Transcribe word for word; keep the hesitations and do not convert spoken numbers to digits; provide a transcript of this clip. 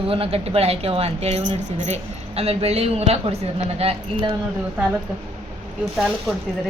ಇವನ್ನ ಗಟ್ಟಿ ಬಳೆ ಹಾಕ್ಯಾವ ಅಂತೇಳಿ ಇವ್ನ ಇಡ್ಸಿದ್ರಿ. ಆಮೇಲೆ ಬೆಳ್ಳಿ ಉಂಗುರ ಕೊಡ್ಸಿದ್ರು ನನಗೆ. ಇಲ್ಲ ನೋಡ್ರಿ, ಇವು ತಾಲೂಕು ಇವು ತಾಲೂಕು ಕೊಡ್ಸಿದ್ರಿ.